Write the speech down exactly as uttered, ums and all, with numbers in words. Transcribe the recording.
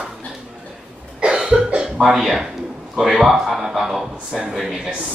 マリア、これはあなたの洗礼名です。